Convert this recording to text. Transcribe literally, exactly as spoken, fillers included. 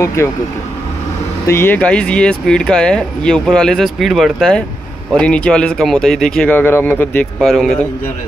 Okay okay okay. तो ये guys ये स्पीड का है, ये ऊपर वाले से स्पीड बढ़ता है और ये नीचे वाले से कम होता है। ये देखिएगा अगर आप मेरे को देख पा रहे होंगे तो।